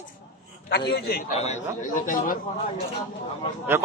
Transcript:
এই যে।